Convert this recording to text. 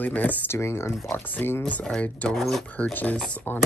Really miss doing unboxings. I don't really purchase on